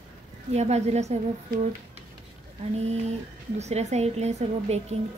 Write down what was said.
या बाजूला सर्व फ्रूट आणि दुसऱ्या साईडला हे सर्व बेकिंग.